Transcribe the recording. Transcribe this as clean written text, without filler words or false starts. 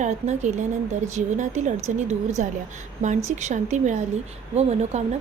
प्रार्थना केल्यानंतर जीवनातील अडचणी दूर झाल्या, मानसिक शांती मिळाली व मनोकामना.